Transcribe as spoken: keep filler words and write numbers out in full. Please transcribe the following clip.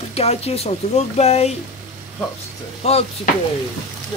Kaartjes hoort er ook bij. Hartstikke. Hartstikke.